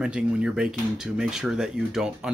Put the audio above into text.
When you're baking to make sure that you don't